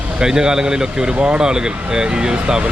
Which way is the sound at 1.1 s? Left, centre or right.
Right.